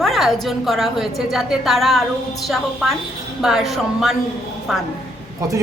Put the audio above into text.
আয়োজন করা হয়েছে, যাতে তারা আরও উৎসাহ পান বা সম্মান পান। কত?